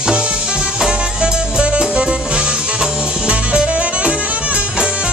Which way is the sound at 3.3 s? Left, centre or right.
Right.